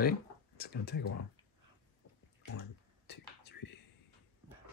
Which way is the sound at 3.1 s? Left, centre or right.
Left.